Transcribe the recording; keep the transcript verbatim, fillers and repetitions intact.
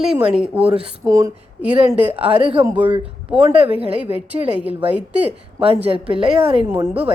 மணி ஒரு ஸ்பூன், இரண்டு அருகம்புல் போன்றவைகளை வெற்றிலையில் வைத்து மஞ்சள் பிள்ளையாரின் முன்பு.